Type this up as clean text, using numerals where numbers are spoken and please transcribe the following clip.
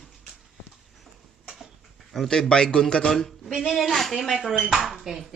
Ano to, Baygon ka, tol? Binili natin yung microwave sa kettle.